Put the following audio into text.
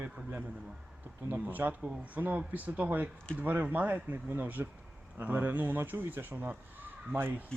Проблеми нема. Тобто на Нема. початку, воно після того, як підварив маятник, воно вже ну, воно чується, що воно має хід.